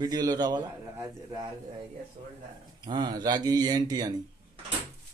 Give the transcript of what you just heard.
వీడియోలో రావాలా? రాగి ఏంటి అని.